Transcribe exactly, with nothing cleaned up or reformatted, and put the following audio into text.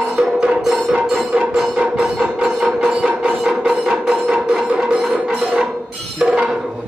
(no speech)